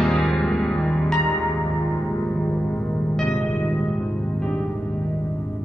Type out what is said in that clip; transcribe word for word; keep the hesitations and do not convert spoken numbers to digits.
(no speech)